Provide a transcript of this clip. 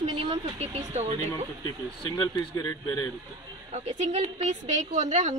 Minimum 50 piece ತಗೊಳ್ಬೇಕು. Minimum 50 piece. Single ಪೀಸ್ಗೆ rate ಬೇರೆ ಇರುತ್ತೆ. Okay, single piece ಬೇಕು ಅಂದ್ರೆ.